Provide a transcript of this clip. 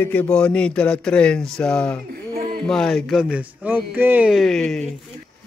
Qué bonita la trenza. My goodness. Ok.